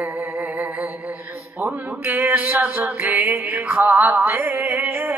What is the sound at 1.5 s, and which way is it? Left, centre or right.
Mantra, right.